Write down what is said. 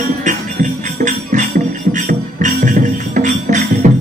(no speech)